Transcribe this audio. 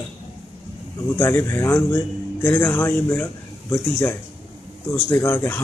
अबू तालिब हैरान हुए, कहने लगा हाँ ये मेरा भतीजा है। तो उसने कहा कि हाँ।